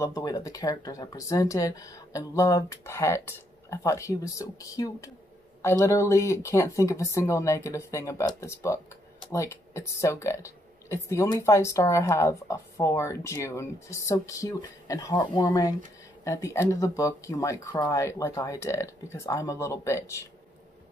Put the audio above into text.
Love the way that the characters are presented. I loved Pet. I thought he was so cute. I literally can't think of a single negative thing about this book. Like, it's so good. It's the only 5-star I have for June. It's so cute and heartwarming. And at the end of the book, you might cry like I did, because I'm a little bitch.